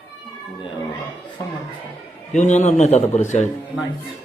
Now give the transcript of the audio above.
पिऊन येणार नाहीत आता परत शाळेत? नाही.